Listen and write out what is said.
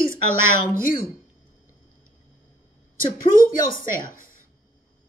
Allowing you to prove yourself.